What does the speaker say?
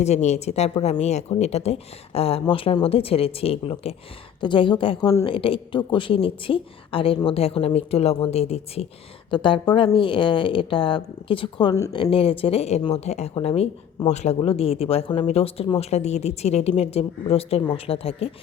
ভেজে নিয়েছি। তারপর আমি এখন এটাতে মশলার মধ্যে ছেড়েছি এগুলোকে। তো যাই হোক, এখন এটা একটু কষিয়ে নিচ্ছি আর এর মধ্যে এখন আমি একটু লবণ দিয়ে দিচ্ছি। তো তারপর আমি এটা কিছুক্ষণ নেড়ে চেড়ে এর মধ্যে এখন আমি মশলাগুলো দিয়ে দিব। এখন আমি রোস্টের মশলা দিয়ে দিচ্ছি, রেডিমেড যে রোস্টের মশলা থাকে।